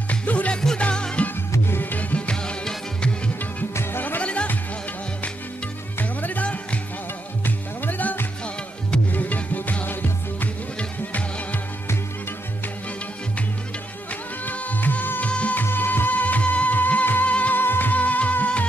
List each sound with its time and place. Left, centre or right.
0.1 s music: left
0.6 s music: centre
1.7 s music: left; by 3.1 s centre
4.2 s music: left
5.9 s music: left
14.4 s music: left
15.6 s music: left
17.6 s music: left